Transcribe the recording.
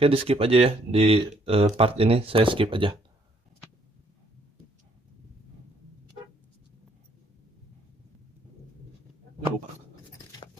Oke, di skip aja ya, di part ini saya skip aja.